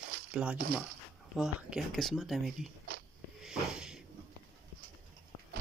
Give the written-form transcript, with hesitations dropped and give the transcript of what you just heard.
Plasma, वाह क्या किस्मत है मेरी।